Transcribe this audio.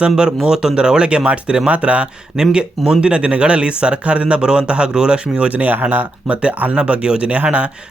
December 31ರ ಒಳಗೆ ಮಾಡಿಸಿದರೆ ಮಾತ್ರ ನಿಮಗೆ ಮುಂದಿನ ದಿನಗಳಲ್ಲಿ ಸರ್ಕಾರದಿಂದ ಬರುವಂತಹ ಗೃಹಲಕ್ಷ್ಮಿ ಯೋಜನೆಯ ಹಣ ಮತ್ತು ಅನ್ನಭಾಗ್ಯ ಯೋಜನೆಯ ಹಣ.